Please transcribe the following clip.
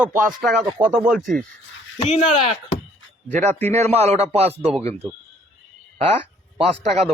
5 টাকা তো কত বলছিস? 3 আর 1। যেটা তিনের মাল ওটা 5 দেবো কিন্তু। হ্যাঁ, 5 টাকা দেবো।